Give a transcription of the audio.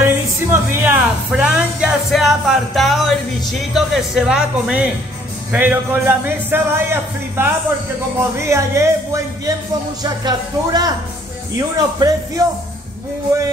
Buenísimos días, Fran ya se ha apartado el bichito que se va a comer, pero con la mesa vais a flipar porque, como os dije ayer, buen tiempo, muchas capturas y unos precios buenísimos.